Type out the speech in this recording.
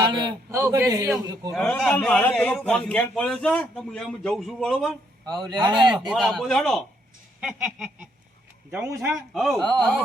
હઉ, ઘેર જઈએ. હેડો તાન, મારે પેલો ફોન ઘેર પડ્યો છે તો હું એમ જઉં છું, બરોબર? હઉ, લે, હેડો, ફોન આપો તો હેડો. જવું છે? હઉ. હઉ.